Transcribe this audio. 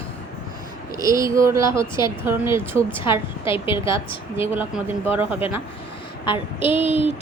এইগুলা হচ্ছে এক ধরনের ঝোপঝাড় টাইপের গাছ, যেগুলো কোনোদিন বড় হবে না। আর এই।